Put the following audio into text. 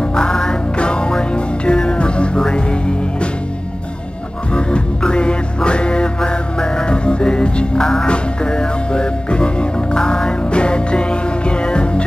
I'm going to sleep. Please leave a message after the beep. I'm getting into